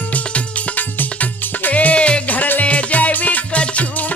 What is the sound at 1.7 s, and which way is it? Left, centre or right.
Music, left.